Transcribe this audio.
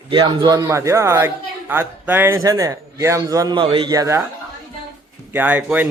Game ઝોનમાં થયો. આ ત્રણ છે ને ગેમ ઝોનમાં વહી ગયા હતા કે આ કોઈ.